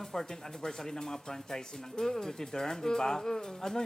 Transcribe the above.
14th anniversary ng mga franchisee ng Beauty Derm, di ba? Ano.